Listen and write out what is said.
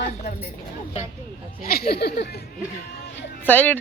Side.